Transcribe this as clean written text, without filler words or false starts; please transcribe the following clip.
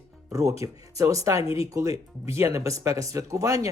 Років. Це останній рік, коли є небезпека святкування.